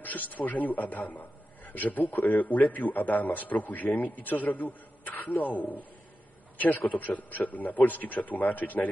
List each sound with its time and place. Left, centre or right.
0.0 s a man's voice: left